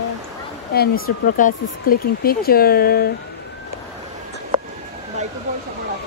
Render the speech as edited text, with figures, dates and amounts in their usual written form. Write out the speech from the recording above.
And Mr. Prakash is clicking picture.